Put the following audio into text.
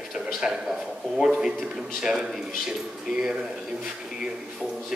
Heeft er waarschijnlijk wel van gehoord. Witte bloedcellen die circuleren, een lymfeklier die vol zit.